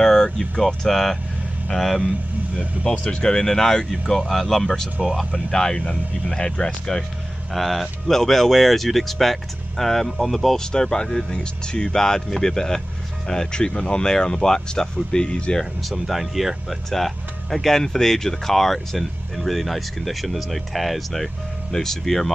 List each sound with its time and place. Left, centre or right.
0.0 s speech: centre
2.8 s speech: left; by 4.6 s centre
5.0 s speech: centre
5.3 s speech: centre
7.5 s speech: centre
10.6 s speech: centre
15.8 s speech: centre